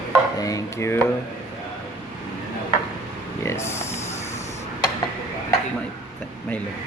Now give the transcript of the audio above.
Thank you. Yes. Milo.